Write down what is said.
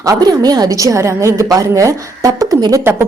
அபிராமி அதிர்ச்சி ஆறாங்க. இங்க பாருங்க, தப்புக்கு மேல தப்பு.